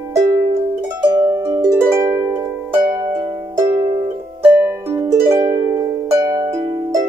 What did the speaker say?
(no speech)